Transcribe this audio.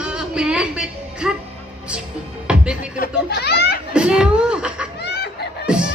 ปิดปิดปิด คัด ปิดปิดประตู เร็ว